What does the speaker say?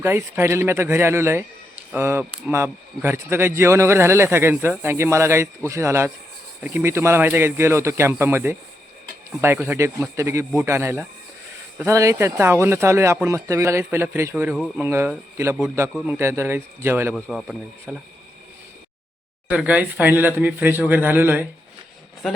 गाईस, finally मी आता घरी आलेलो आहे. घरचं काही जेवण वगैरे झालेलं आहे सगळ्यांचं, कारण की मला काही उशीर झाला आज, कारण की मी तुम्हाला माहिती आहे गाईस, गेलो होतो कॅम्पामध्ये बायकोसाठी एक मस्तपैकी बूट आणायला. तर चला काही त्यांचं आवरणं चालू आहे. आपण मस्तपैकी गाईस पहिला फ्रेश वगैरे होऊ, मग तिला बूट दाखवू, मग त्यानंतर गाईस जेवायला बसू आपण गाईस. चला तर गाईस, फायनली आता मी फ्रेश वगैरे झालेलो आहे. चला.